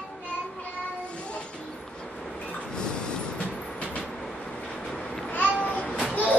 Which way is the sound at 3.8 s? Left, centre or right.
Left.